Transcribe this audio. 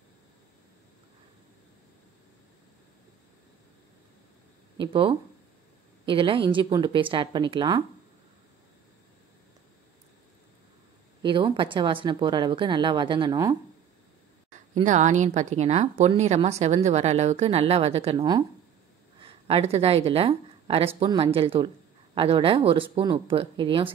இப்போது இதில் இஞ்சி பூண்டு பேஸ்ட் ஆட் பண்ணிக்கலாம். இதுவும் பச்சை வாசனை போகிற அளவுக்கு நல்லா வதங்கணும். இந்த ஆனியன் பார்த்திங்கன்னா பொன்னிறமாக செவந்து வர அளவுக்கு நல்லா வதக்கணும். அடுத்ததாக இதில் அரை ஸ்பூன் மஞ்சள் தூள், அதோட ஒரு ஸ்பூன் உப்பு, இதையும்.